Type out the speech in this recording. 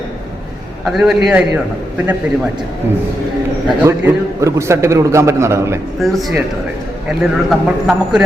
അതൊരു വലിയ കാര്യമാണ്. പിന്നെ പെരുമാറ്റം, അതൊക്കെ വലിയൊരു ഒരു ഗുഡ് സർട്ടിഫിക്കറ്റ് കൊടുക്കാൻ പറ്റുന്ന നടനല്ലേ? തീർച്ചയായിട്ടും അതെ. എല്ലാവരോടും നമുക്കൊരു.